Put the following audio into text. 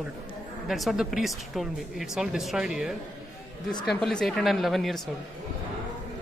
That's what the priest told me. It's all destroyed here. This temple is 811 years old.